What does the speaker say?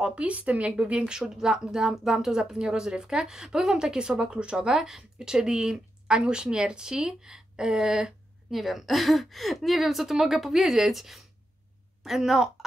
Opis, tym jakby większą wam to zapewnia rozrywkę. Powiem wam takie słowa kluczowe, czyli Anioł Śmierci, nie wiem, nie wiem, co tu mogę powiedzieć. No,